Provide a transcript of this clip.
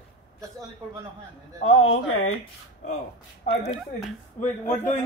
That's only for one hand. And then Oh, okay. Oh. We're doing.